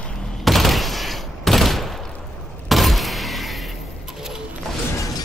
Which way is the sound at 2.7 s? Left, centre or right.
Centre.